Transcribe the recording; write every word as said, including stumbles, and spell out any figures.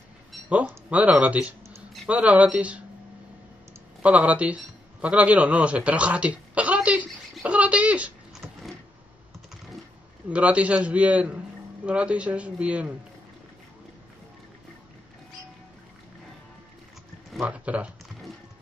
Oh, madera gratis. Madera gratis. Pala gratis. ¿Para qué la quiero? No lo sé. Pero es gratis. ¡Es gratis! ¡Es gratis! Gratis es bien. Gratis es bien. Vale, esperar.